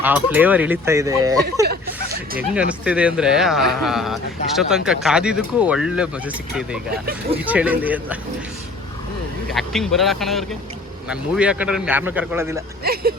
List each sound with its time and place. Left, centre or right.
0.0 s speech: centre
1.6 s speech: right
2.5 s speech: centre
6.9 s speech: right
7.3 s speech: centre
9.5 s speech: centre
12.8 s speech: right